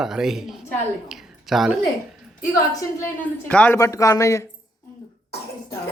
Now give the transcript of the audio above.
అరే. చాలు. చాలు. ఇగో అక్షంతలే నన్ను. కాళ్ళు పట్టుకో అన్నయ్య. ఉండు. ఇస్తావా?